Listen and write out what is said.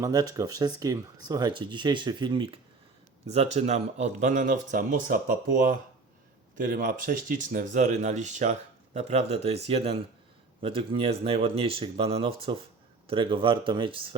Siemaneczko wszystkim. Słuchajcie, dzisiejszy filmik zaczynam od bananowca Musa Papua, który ma prześliczne wzory na liściach. Naprawdę to jest jeden według mnie z najładniejszych bananowców, którego warto mieć w